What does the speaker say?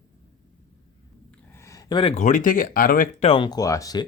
এবারে ঘড়ি থেকে আরও একটা অঙ্ক আসে।